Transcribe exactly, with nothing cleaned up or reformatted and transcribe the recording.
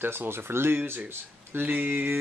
Decimals are for losers. Losers.